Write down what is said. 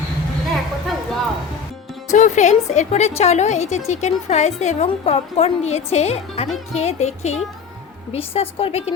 মানে এক কথা wow. So friends, এরপরে চলো এই যে চিকেন ফ্রাইস এবং পপকর্ন দিয়েছে, আমি খেয়ে দেখি। বিশ্বাস করবে কিনা।